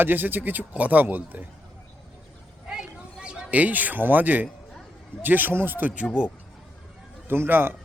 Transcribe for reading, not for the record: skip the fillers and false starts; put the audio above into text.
আজ এসেছি কিছু কথা বলতে। এই সমাজে যে সমস্ত যুবক তোমরা